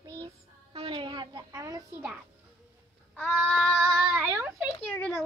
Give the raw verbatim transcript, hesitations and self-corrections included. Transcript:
Please? I want to have that. I want to see that. Uh, I don't think you're gonna.